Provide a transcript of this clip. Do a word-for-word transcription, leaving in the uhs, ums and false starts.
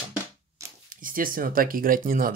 Естественно, так играть не надо.